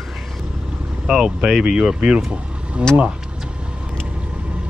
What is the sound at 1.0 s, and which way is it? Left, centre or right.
Speech, right.